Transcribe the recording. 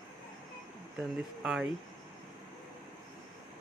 Then this I.